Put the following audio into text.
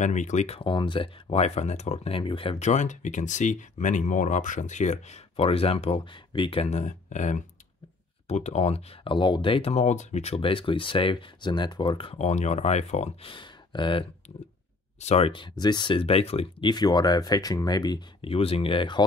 When we click on the Wi-Fi network name you have joined, we can see many more options here. For example, we can put on a low data mode, which will basically save the network on your iPhone. Sorry, this is basically if you are fetching, maybe using a